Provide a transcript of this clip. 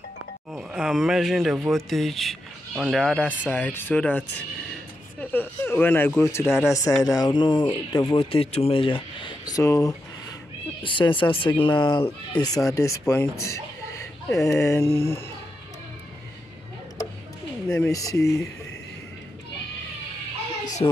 I'm measuring the voltage on the other side so that when I go to the other side, I'll know the voltage to measure. So sensor signal is at this point, and let me see. So.